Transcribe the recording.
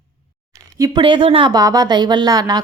ఇప్పుడేదో నా బాబా దయవల్ల నాకు.